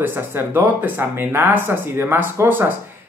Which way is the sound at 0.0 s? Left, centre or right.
Right.